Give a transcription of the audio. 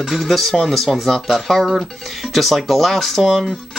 Do this one. This one's not that hard, just like the last one.